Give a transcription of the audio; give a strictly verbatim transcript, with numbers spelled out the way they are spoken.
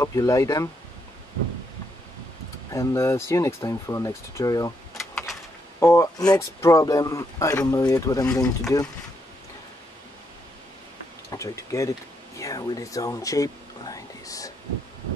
Hope you like them, and uh, see you next time for next tutorial or next problem. I don't know yet what I'm going to do. I try to get it, yeah, with its own shape like this.